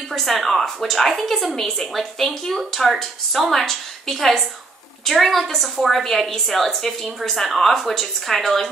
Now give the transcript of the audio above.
Off, which I think is amazing. Like, thank you, Tarte, so much, because during like the Sephora VIB sale, it's 15% off, which is kind of like,